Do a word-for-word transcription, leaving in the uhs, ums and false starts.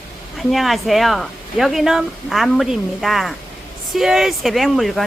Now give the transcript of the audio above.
안녕하세요. 여기는 만물입니다. 수요일 새벽 물건.